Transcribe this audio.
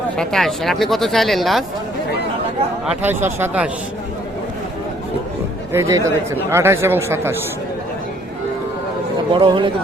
27। আর আপনি কত চাইলেন লাস্ট? 28 আর 27। এই যে এটা দেখছেন, 28 এবং 27। এটা বড় হলে তো।